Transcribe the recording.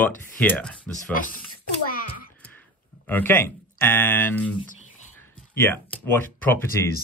Got here, this first? A square. Okay, and yeah, what properties?